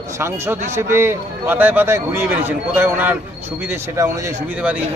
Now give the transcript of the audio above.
সাংসদ হিসেবে পাতায় পাতায় ঘুরিয়ে বেড়েছেন, কোথায় ওনার সুবিধে সেটা অনুযায়ী সুবিধেবাদী।